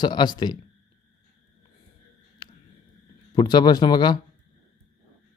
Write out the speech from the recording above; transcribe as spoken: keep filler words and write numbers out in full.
असते. पुढचा प्रश्न बघा.